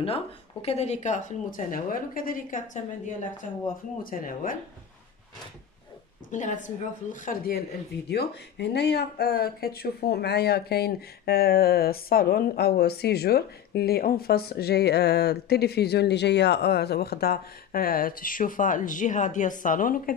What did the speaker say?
وكذلك في المتناول، وكذلك الثمن ديالها حتى هو في المتناول اللي غتسمعوه في الآخر ديال الفيديو. هنايا كتشوفوا معايا كاين الصالون أو séjour اللي en face جاي التلفزيون اللي جاية واخده تشوفه الجهة ديال الصالون.